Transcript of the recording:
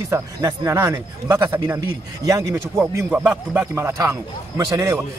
Na 68 mpaka 72 Yanga imechukua ubingwa back to back mara tano. Umeshanielewa?